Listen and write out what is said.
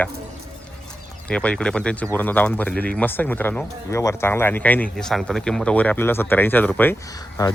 हे पहा, इकडे पण त्यांची पूर्ण दावण भरलेली मस्त आहे मित्रांनो. व्यवहार चांगला आहे आणि काही नाही. हे सांगताना किंमत वगैरे आपल्याला 70-80 हजार रुपये.